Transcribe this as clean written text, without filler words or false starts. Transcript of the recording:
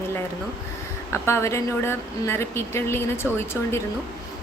അപ്പോൾ അവരെന്നോട് റിപ്പീറ്റഡ്ലി ഇങ്ങനെ ചോദിച്ചുകൊണ്ടിരുന്നു.